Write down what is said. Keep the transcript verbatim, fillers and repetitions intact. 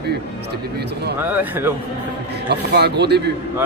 C'était le début du tournoi. Ouais, ouais, bon. Enfin, un gros début.